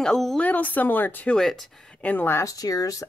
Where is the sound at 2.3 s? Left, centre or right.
Left.